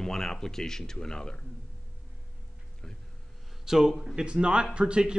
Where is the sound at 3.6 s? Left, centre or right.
Centre.